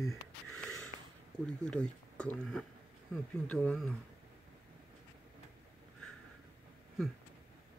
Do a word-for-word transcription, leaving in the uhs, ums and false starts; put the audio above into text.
これぐらいか。うん、ピント合わんな。うん。